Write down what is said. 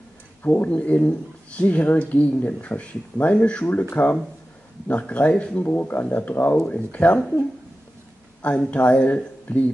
Wurden in sichere Gegenden verschickt. Meine Schule kam nach Greifenburg an der Drau in Kärnten. Ein Teil blieb.